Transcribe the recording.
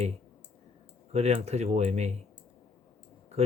거래량 터지고 5MA.